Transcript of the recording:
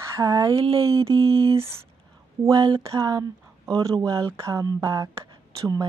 Hi ladies, welcome or welcome back to my